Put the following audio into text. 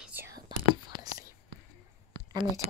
You're about to fall asleep. I'm gonna tell.